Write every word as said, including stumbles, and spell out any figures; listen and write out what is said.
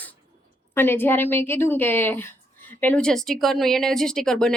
અને જ્યારે મેં કીધું કે પેલું જે સ્ટીકરનું, એને હજી સ્ટીકર બનાવી.